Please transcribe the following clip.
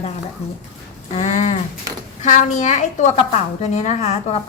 ดาแบบนี้ คราวนี้ไอ้ตัวกระเป๋าตัวนี้นะคะ ตัวกระเป๋า